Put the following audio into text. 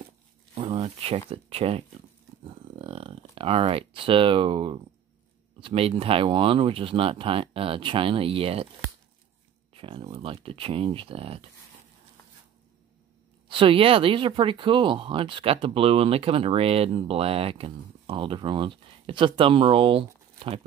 We want to check the check. All right, so it's made in Taiwan, which is not China yet. China would like to change that. So yeah, these are pretty cool. I just got the blue one. They come in red and black and all different ones. It's a thumb roll type.